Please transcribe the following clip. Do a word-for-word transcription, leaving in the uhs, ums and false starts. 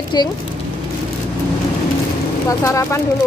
Ding. Buat sarapan dulu.